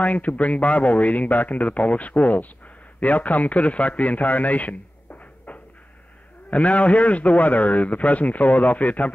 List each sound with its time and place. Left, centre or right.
0.0 s a man's voice: left